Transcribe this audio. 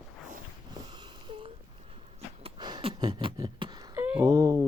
Oo.